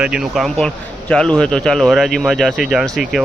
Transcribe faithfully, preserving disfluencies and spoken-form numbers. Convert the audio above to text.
હરાજીનું કામ પણ ચાલુ છે. તો ચાલો હરાજીમાં જાસી જાણસી કે.